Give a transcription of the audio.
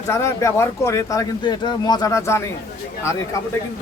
যারা ব্যবহার করে তারা কিন্তু এটা মজাটা জানে। আর এই কাপড়টা কিন্তু।